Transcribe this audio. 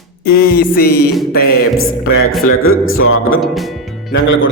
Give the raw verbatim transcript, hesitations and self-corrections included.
Easy tapes ട്രാക്സിലേക്ക് സ്വാഗതം. ഞങ്ങളെ.